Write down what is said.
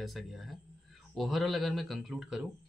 ऐसा गया है। ओवरऑल अगर मैं कंक्लूड करूँ।